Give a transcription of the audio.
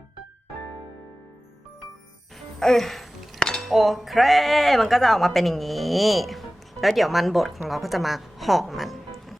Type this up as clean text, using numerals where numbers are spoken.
เออ โอเค มันก็จะออกมาเป็นอย่างนี้ แล้วเดี๋ยวมันบดของเราก็จะมาห่อมัน